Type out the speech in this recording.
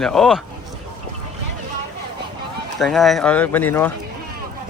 โอ้ แต่ไง เอาไปนี่เนาะ